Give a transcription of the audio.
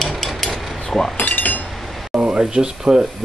Squash. So I just put